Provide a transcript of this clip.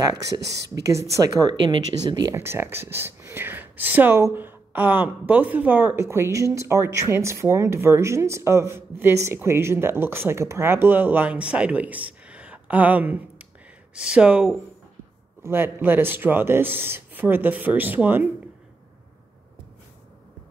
X-axis, because it's like our image is in the x-axis. So both of our equations are transformed versions of this equation that looks like a parabola lying sideways. So let us draw this for the first one.